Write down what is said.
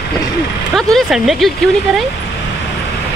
हाँ, तूने संडे क्यों नहीं कराई?